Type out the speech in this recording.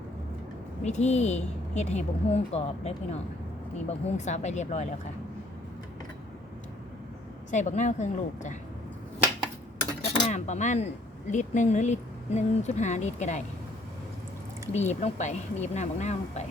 วิธีเฮ็ดให้บักฮุ่งกรอบเด้อพี่น้อง นี่บักฮุ่งสับไปเรียบร้อยแล้วค่ะ ใส่บักนาวครึ่งลูกจ้ะ กับน้ำประมาณลิตรหนึ่งหรือลิตร 1.5 ลิตรก็ได้ บีบลงไป บีบน้ำบักนาวลงไป